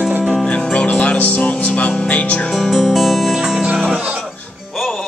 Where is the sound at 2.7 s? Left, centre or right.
Centre.